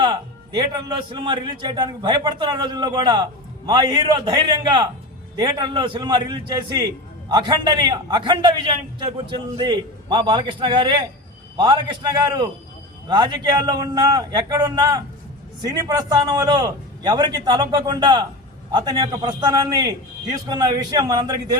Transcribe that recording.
థియేటర్లో cinema release చేయడానికి భయపడుతున్న రోజుల్లో కూడా మా హీరో ధైర్యంగా థియేటర్లో సినిమా రిలీజ్ చేసి అఖండ విజయాన్ని చేకూర్చింది మా బాలకృష్ణ గారే. బాలకృష్ణ గారు రాజకీయాల్లో ఉన్నా ఎక్కడున్నా సినీ ప్రస్థానంలో ఎవరికి తలొగ్గకుండా అతని యొక్క ప్రస్థానాన్ని తీసుకున్న విషయం మనందరికీ తెలుసు.